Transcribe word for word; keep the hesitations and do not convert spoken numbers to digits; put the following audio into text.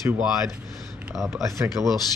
Too wide, uh, but I think a little